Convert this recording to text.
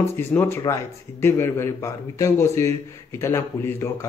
It's not right. E dey very, very bad. We thank God say Italian police don.